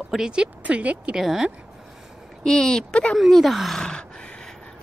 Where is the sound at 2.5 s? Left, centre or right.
Centre.